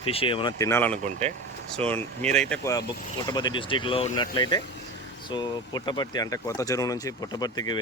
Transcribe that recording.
Fish ఏమైనా తినాలనుకుంటే, so మీరైతే పుట్టపర్తి డిస్టిక్లో ఉన్నట్లయితే, సో పుట్టపర్తి అంటే కొత్త చెరువు నుంచి పుట్టపర్తికి.